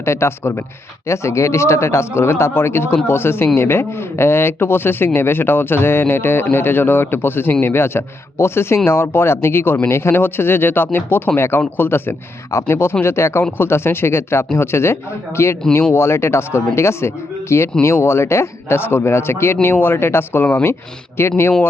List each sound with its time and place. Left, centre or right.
0.0 s speech: left
1.0 s speech: left